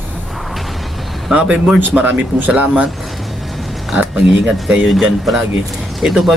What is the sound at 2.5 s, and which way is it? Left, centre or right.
Speech, right.